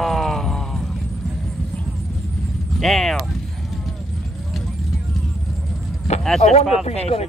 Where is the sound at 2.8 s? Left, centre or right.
Centre.